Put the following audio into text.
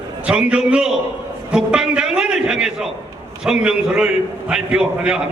정경로 국방장관을 향해서 성명서를 발표하려 합니다.